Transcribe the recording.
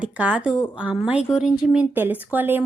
అది కాదు, ఆ అమ్మాయి గురించి మేము తెలుసుకోలేము.